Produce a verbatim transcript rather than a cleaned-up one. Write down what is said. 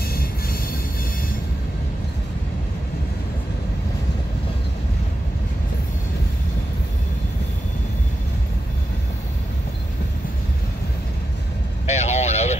Van Horn, over.